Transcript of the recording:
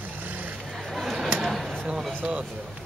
Hacemos nosotros.